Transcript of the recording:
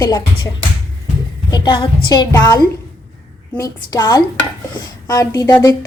লাগছে। এটা হচ্ছে ডাল, মিক্সড ডাল। আর দিদাদের।